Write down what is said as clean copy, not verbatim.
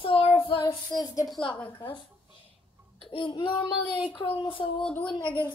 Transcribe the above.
Versus Diplodocus. Normally a Kronosaur would win against